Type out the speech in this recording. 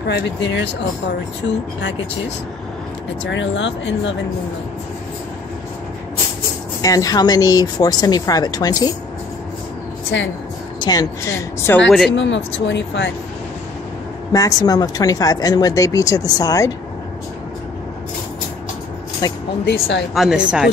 Private dinners of our two packages, Eternal Love and Love and Moonlight. And how many for semi-private? 20? 10. 10. 10. So maximum of 25. Maximum of 25. And would they be to the side? Like on this side. On this side.